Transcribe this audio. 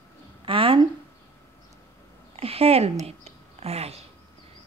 And helmet. Ay.